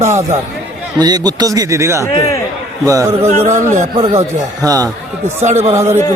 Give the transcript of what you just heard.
10,000. म्हणजे गुत्तच घेते ती का? बर. परगाव जर आणल्या परगावच्या तर ते 12,500 येते.